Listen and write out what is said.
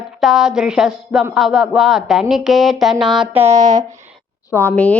तादृशस्त्वम् अववात निकेतनाथ. स्वामी.